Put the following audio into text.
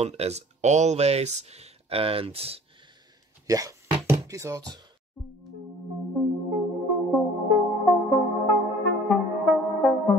As always, and yeah, peace out.